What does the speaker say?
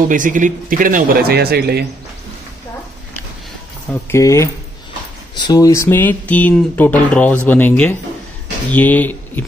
Basically तिकडे नाही उभं राहायचं, या साईडला ये. ओके, सो इसमें तीन टोटल ड्रॉर्स बनेंगे. ये.